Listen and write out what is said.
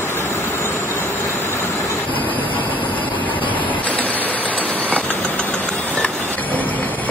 (no speech)